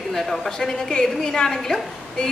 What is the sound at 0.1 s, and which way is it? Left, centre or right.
A woman's voice, centre.